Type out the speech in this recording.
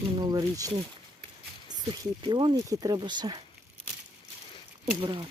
Минулорічний сухий піон, який треба ще убрати.